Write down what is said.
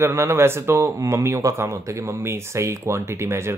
करना ना वैसे तो मम्मियों का काम होता है कि मम्मी सही क्वांटिटी मेजर।